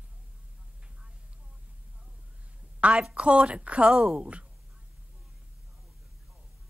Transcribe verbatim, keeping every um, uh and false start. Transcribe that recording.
I've caught a cold.